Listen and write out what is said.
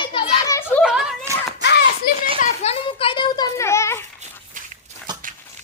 તમારે શું? આ અસલી નહીં બાંધવાનું, હું કહી દઉં તમને.